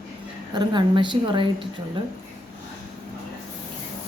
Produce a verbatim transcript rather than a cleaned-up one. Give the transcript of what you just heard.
വെറും കൺമഷി കുറേ ഇട്ടിട്ടുണ്ട്.